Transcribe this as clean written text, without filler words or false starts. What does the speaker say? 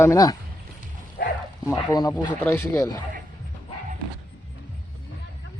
Dami na. Umapaw na po sa tricycle.